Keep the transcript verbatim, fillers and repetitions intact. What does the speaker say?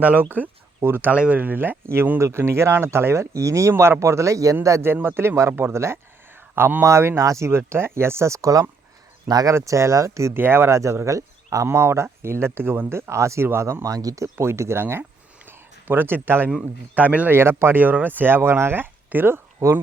அளவுக்கு ஒரு தலைவர் இல்லை. இவங்களுக்கு நிகரான தலைவர் இனியும் வரப்போகிறதில்ல, எந்த ஜென்மத்திலையும் வரப்போகிறதில்ல. அம்மாவின் ஆசி பெற்ற எஸ்எஸ் குளம் நகர செயலாளர் திரு தேவராஜ் அவர்கள் அம்மாவோட இல்லத்துக்கு வந்து ஆசீர்வாதம் வாங்கிட்டு போயிட்டு இருக்கிறாங்க. புரட்சி தலை தமிழர் எடப்பாடி அவரோட சேவகனாக திரு.